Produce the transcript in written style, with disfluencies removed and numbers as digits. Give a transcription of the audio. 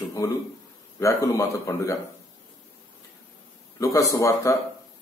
శుభములు. వ్యాకులమాత పండుగ. లూకా సువార్త.